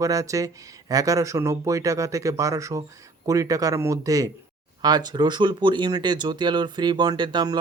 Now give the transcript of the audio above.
করা আছে 1190 টাকা থেকে 1220 টাকার মধ্যে। আজ রসুলপুর ইউনিটে জ্যোতি আলুর ফ্রি বন্ডের দাম।